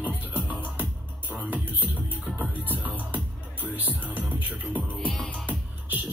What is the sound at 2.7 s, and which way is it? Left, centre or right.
Music, right.